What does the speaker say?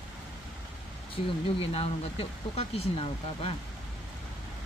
지금 여기 나오는 거 똑같이 나올까봐.